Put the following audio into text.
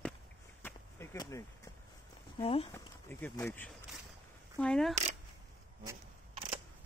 Ik heb niks. Hè? Ik heb niks. Meine?